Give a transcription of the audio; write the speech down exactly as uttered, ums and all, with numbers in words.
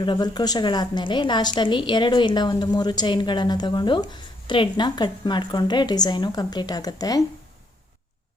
Double ಕ್ರೋಶಗಳಾದಮೇಲೆ ಲಾಸ್ಟಲ್ಲಿ ಎರಡು ಇಲ್ಲ ಒಂದು ಮೂರು ಚೈನ್ಗಳನ್ನು ತಗೊಂಡು ಥ್ರೆಡ್ನ ಕಟ್ ಮಾಡಿಕೊಂಡ್ರೆ ಡಿಸೈನು ಕಂಪ್ಲೀಟ್ ಆಗುತ್ತೆ.